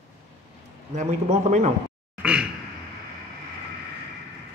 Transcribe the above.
Não é muito bom também não.